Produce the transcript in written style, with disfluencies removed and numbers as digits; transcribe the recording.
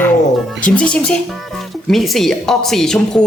ชิมสิชิมสิ มีสีออกสีชมพู